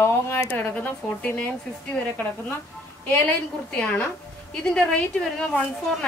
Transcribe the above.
Long ആയിട്ട് കിടക്കുന്ന 49-50 വരെ കിടക്കുന്ന എ ലൈൻ കുർത്തിയാണ്. ഇതിന്റെ റേറ്റ് വരുന്നത് 14.